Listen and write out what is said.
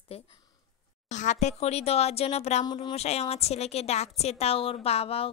হাতে খড়ি দেওয়ার জন্য ব্রাহ্মণ মশাই আমার ছেলেকে ডাকছে, তা ওর বাবাও।